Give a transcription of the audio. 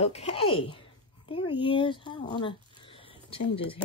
Okay, there he is. I don't want to change his hair.